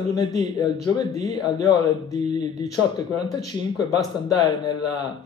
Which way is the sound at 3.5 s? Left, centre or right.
Centre.